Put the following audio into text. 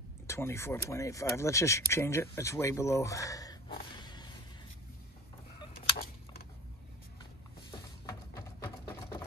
24.85. Let's just change it. It's way below.